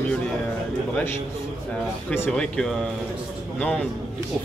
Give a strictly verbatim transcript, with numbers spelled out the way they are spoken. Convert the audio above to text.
Mieux les, les brèches. Euh, après, c'est vrai que non,